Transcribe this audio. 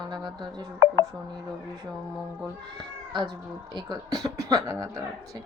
মালা গাঁথা হচ্ছে শুক্র, শনি, রবি, সোম, মঙ্গল, আজ বুধ, এই মালা গাঁথা হচ্ছে।